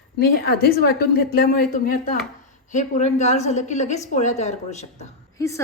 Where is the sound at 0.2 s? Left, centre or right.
Left.